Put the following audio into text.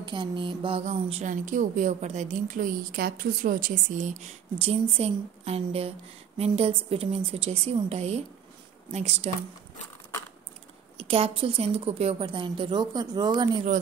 ఆరోగ్యాన్ని బాగా ఉంచడానికి ఉపయోగపడతాయి. దీంట్లో ఈ క్యాప్సూల్స్లో వచ్చేసి ginseng and minerals, vitamins వచ్చేసి ఉంటాయి. నెక్స్ట్, ఈ క్యాప్సూల్స్ ఎందుకు ఉపయోగపడతాయంటే రోగ నిరోధక.